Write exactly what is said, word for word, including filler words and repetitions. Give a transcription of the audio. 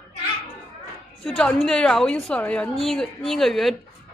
就照你这样，我给你算了一下，你一个你一个月。